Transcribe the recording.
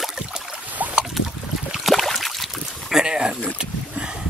Menehän nyt.